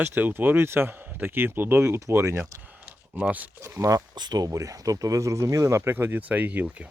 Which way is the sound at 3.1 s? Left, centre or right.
Right.